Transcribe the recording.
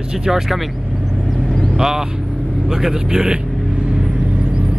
GTR's coming. Ah, look at this beauty.